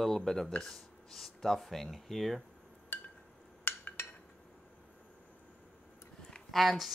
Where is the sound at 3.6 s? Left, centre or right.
Left.